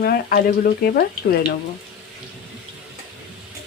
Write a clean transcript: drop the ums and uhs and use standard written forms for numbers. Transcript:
আমার আলুগুলোকে এবার তুলে নেব।